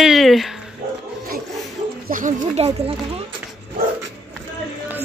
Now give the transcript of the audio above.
यहाँ भी डर लगा है।